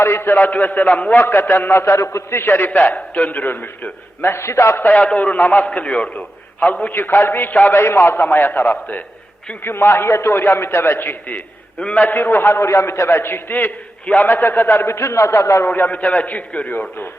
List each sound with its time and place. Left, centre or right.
0.0 s a man's voice: left
0.4 s a man's voice: left
1.2 s a man's voice: left
2.6 s a man's voice: left
4.9 s a man's voice: centre
9.6 s a man's voice: left
11.3 s a man's voice: centre
12.0 s a man's voice: left
15.6 s a man's voice: left